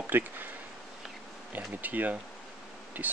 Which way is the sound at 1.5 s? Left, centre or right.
Right.